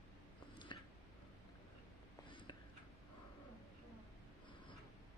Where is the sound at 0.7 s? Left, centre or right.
Centre.